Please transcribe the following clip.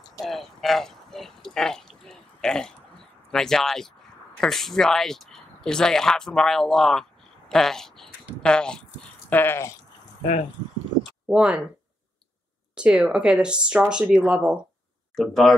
My dog, her stride is like a half a mile long. 1, 2. Okay, the straw should be level. The bar.